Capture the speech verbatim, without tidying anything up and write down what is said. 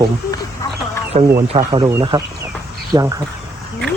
ผม สงวนชาคาโรนะครับ ยังครับ